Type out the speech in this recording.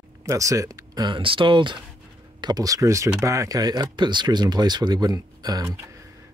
That's it installed. A couple of screws through the back. I put the screws in a place where they wouldn't